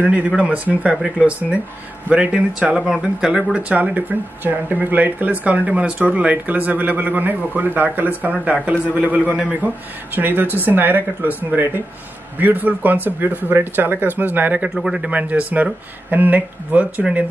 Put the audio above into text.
చూడండి, ఇది కూడా మస్లిన్ ఫ్యాబ్రిక్ లో వస్తుంది. వెరైటీ అనేది చాలా బాగుంటుంది. కలర్ కూడా చాలా డిఫరెంట్. అంటే మీకు లైట్ కలర్స్ కావాలంటే మన స్టోర్ లో లైట్ కలర్స్ అవైలబుల్ గా ఉన్నాయి. ఒకవేళ డార్క్ కలర్స్ కావాలంటే డార్క్ కలర్స్ అవైలబుల్ గా ఉన్నాయి మీకు. చూడండి, ఇది వచ్చేసి నైరా కట్ లో వస్తుంది variety. Beautiful concept, beautiful variety. చాలా కస్టమర్స్ నైరా కట్ లో కూడా డిమాండ్ చేస్తున్నారు. And neck work చూడండి ఎంత.